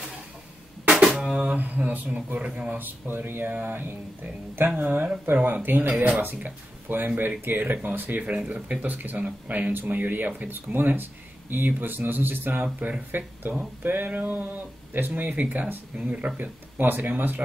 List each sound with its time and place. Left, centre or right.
1.3 s mantra: right
2.8 s speech: right
3.8 s speech: right
4.6 s speech: right
8.2 s speech: right